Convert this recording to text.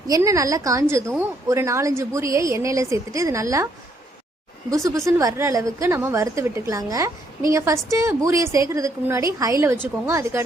எண்ணெய் நல்லா காஞ்சதும் ஒரு 4-5 பூரியை எண்ணெயில் சேர்த்துட்டு இது நல்லா புசு புசுன்னு வர்ற அளவுக்கு நம்ம வறுத்து விட்டுக்கலாங்க. நீங்கள் ஃபஸ்ட்டு பூரியை சேர்க்குறதுக்கு முன்னாடி ஹையில் வச்சுக்கோங்க. அதுக்கு.